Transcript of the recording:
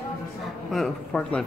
Well, parking lot.